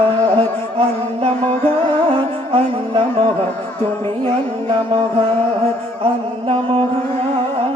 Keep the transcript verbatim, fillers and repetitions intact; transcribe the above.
আল্লাহ মহান, আল্লাহ মহান, তুমি আল্লাহ মহান, আল্লাহ মহান।